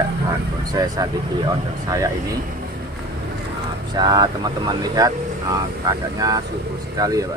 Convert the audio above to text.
Bahan bonsai santigi owner saya ini. Nah, bisa teman-teman lihat keadaannya subur sekali ya Pak.